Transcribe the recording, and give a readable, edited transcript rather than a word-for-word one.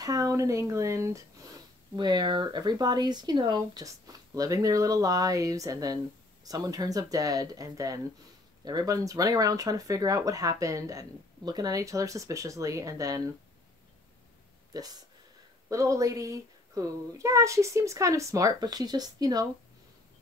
Town in England where everybody's, you know, just living their little lives, and then someone turns up dead, and then everyone's running around trying to figure out what happened and looking at each other suspiciously, and then this little old lady who, yeah, she seems kind of smart, but she just, you know,